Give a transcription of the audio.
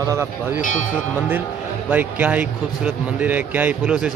बाबा का भव्य खूबसूरत मंदिर, भाई क्या ही खूबसूरत मंदिर है, क्या ही फूलों से।